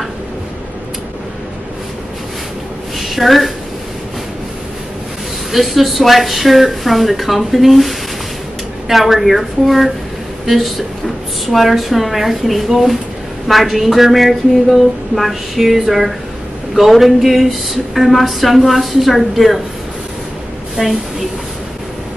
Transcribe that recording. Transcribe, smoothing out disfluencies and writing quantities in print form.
Shirt. This is a sweatshirt from the company that we're here for. This sweater's from American Eagle. My jeans are American Eagle. My shoes are Golden Goose. And my sunglasses are Diff. Thank you.